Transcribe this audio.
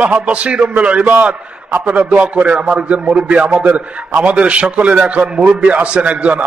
বাসীরুম বিল ইবাদ। আপনারা দোয়া করেন। আমার একজন মুরব্বী, আমাদের সকলের এখন মুরব্বী আছেন একজন।